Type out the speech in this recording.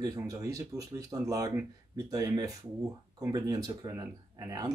Unsere EasyBus-Lichtanlagen mit der MFU kombinieren zu können. Eine